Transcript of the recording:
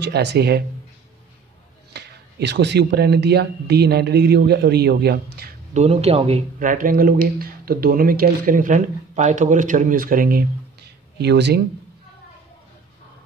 ऐसे है, इसको सी ऊपर रहने दिया, डी 90 डिग्री हो गया और ये हो गया, दोनों क्या हो गए, राइट एंगल हो गए। तो दोनों में क्या यूज़ करेंगे friend, Pythagoras theorem use करेंगे। यूजिंग।